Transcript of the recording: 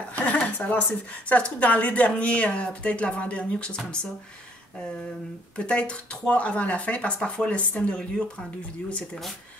Alors, ça se trouve dans les derniers, peut-être l'avant-dernier, quelque chose comme ça. Peut-être trois avant la fin, parce que parfois le système de reliure prend deux vidéos, etc.